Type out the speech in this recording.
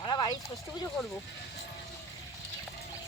আমরা বাড়ি ষষ্ঠী পুজো করবো।